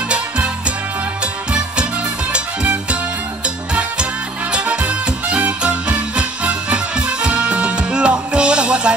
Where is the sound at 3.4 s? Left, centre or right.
Centre.